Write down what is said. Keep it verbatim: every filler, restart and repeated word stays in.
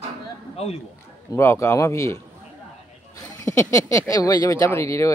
เอาอยู่บ่ บ่เอาก็เอามาพี่ เว้ย จะไปจับมันดีๆด้วย